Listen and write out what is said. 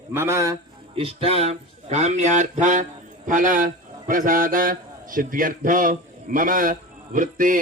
మమ ఇష్ట కామ్యార్థ ఫల ప్రసాద సిద్ధ్యర్థో మమ వృత్తి.